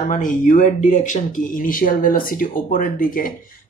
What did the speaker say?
মানে ইউ এর ডিরেকশন কি? ইনিশিয়াল ভেলোসিটি ওপরের দিকে।